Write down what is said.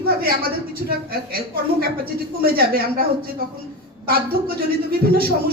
আমাদের কিছুটা কর্ম ক্যাপাসিটি কমে যাবে। আমরা হচ্ছে তখন বার্ধক্যজনিত বিভিন্ন সমস্যা।